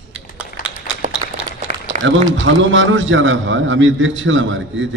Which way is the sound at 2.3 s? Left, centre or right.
Right.